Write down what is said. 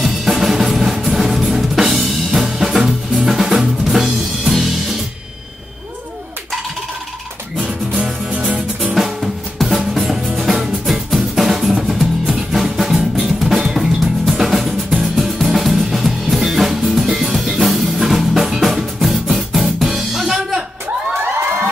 감사합니다.